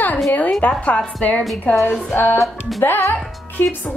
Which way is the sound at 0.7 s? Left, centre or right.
Centre.